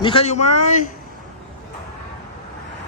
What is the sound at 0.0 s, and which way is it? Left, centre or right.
Speech, centre.